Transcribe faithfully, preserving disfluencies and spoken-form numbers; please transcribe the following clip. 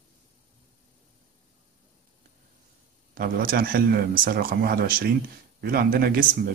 طب دلوقتي هنحل مثال رقم واحد وعشرين. بيقول عندنا جسم.